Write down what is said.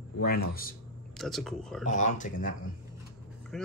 Rhinos. That's a cool card. Oh, I'm taking that one.